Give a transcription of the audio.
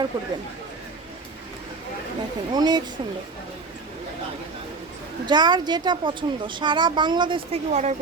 করবেন। দেখেন অনেক সুন্দর, যার যেটা পছন্দ সারা বাংলাদেশ থেকে অর্ডার।